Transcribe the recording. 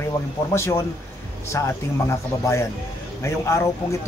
Impormasyon sa ating mga kababayan. Ngayong araw pong ito,